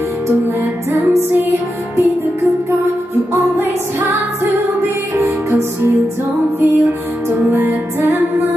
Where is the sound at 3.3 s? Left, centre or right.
Right.